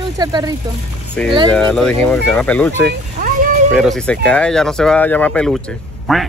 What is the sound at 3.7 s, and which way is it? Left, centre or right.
Speech, centre.